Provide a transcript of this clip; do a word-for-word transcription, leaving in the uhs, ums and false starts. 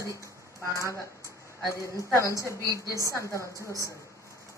బాగా అది ఎంత మంచిగా బీట్ చేస్తే అంత మంచిగా వస్తుంది.